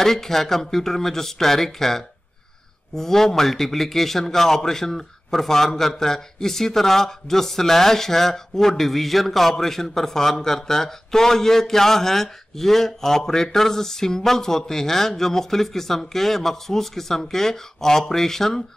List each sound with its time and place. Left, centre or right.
0.0 s a man's voice: centre